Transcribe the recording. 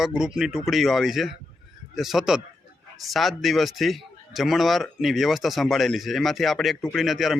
ગ્રુપની ટુકડીઓ આવી છે, તે સતત 7 દિવસથી જમણવારની વ્યવસ્થા સંભાળેલી છે. એમાંથી આપણે એક ટુકડીને અત્યારે.